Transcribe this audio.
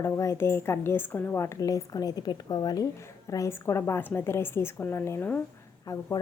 పొడవుగా అయితే కట్ చేసుకొని వాటర్లో వేసుకొని అయితే పెట్టుకోవాలి. రైస్ కూడా బాస్మతి రైస్ తీసుకున్నాను నేను. అవి కూడా.